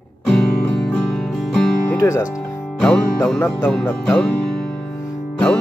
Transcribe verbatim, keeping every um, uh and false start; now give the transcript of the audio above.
সেইটোৱে just down down up down up down.